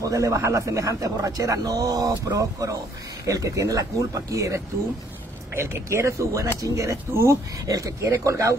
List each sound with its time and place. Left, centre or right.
0.0 s a man's voice: right